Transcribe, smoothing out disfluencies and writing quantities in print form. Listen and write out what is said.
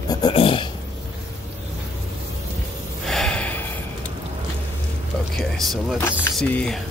Okay, so let's see.